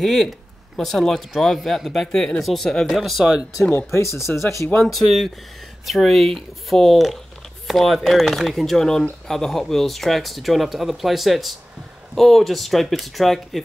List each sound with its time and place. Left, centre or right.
0.0 s speech: centre
3.0 s speech: centre
3.7 s speech: left
4.8 s speech: centre